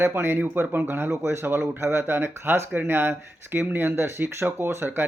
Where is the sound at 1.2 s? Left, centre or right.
Right.